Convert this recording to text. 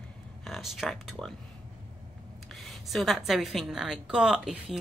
striped one. So that's everything that I got. If you